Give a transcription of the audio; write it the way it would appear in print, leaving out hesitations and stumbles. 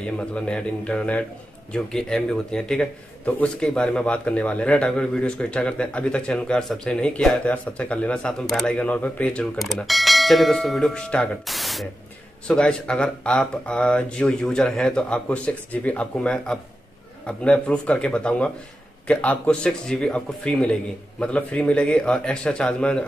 मतलब net internet जो कि MB होती है, ठीक है। तो उसके बारे में बात करने वाले हैं। बिना टाइम वीडियोस को स्टार्ट करते हैं। अभी तक चैनल को यार सब्सक्राइब नहीं किया है तो यार सब्सक्राइब कर लेना, साथ में बेल आइकन और पर प्रेस जरूर कर देना। चलिए दोस्तों वीडियो स्टार्ट करते हैं। सो गाइस, अगर आप जियो यूजर हैं तो आपको 6 GB आपको मैं अपने प्रूफ करके बताऊंगा कि आपको 6 GB आपको फ्री मिलेगी, मतलब फ्री मिलेगी और एक्स्ट्रा चार्ज में।